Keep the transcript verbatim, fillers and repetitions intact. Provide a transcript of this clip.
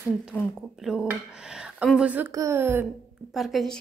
Sunt un cuplu. Am văzut că parcă zici.